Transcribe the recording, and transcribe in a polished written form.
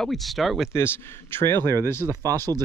We'd start with this trail here. This is the Fossil